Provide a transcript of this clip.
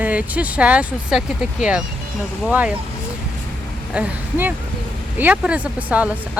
Чи ще щось всяке таке, не забуваю. Ні, я перезаписалася.